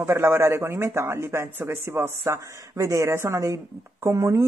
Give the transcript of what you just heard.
Per lavorare con i metalli, penso che si possa vedere, sono dei comuni.